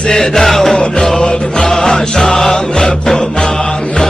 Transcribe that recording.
De unutma şanlı kumanda.